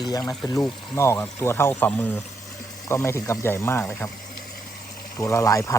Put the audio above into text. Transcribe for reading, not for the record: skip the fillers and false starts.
เลี้ยงนะเป็นลูกนอกอะตัวเท่าฝ่ามือ ก็ไม่ถึงกับใหญ่มากนะครับ ตัวละหลายพัน